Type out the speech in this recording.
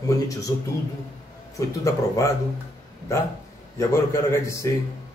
Monetizou tudo, foi tudo aprovado, tá? E agora eu quero agradecer.